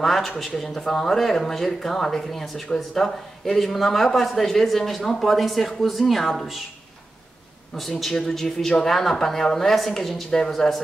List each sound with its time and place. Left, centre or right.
0.0 s speech: centre
7.7 s speech: centre